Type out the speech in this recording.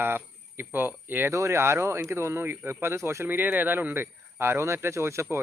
ഇപ്പോൾ ഏതോ ഒരു ആരോ എനിക്ക് തോന്നുന്നു, ഇപ്പോൾ അത് സോഷ്യൽ മീഡിയയിൽ ഏതായാലും ഉണ്ട്, ആരോ നേരത്തെ ചോദിച്ചപ്പോൾ.